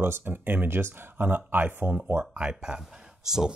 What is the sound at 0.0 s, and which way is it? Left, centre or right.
Speech, right.